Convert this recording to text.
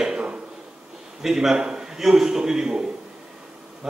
Vedi Marco, io ho vissuto più di voi. Ma